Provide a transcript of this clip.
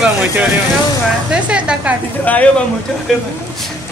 Ba moto. Yawwa, sai seɗɗa kadi. A yoɓa moto, a yoɓa.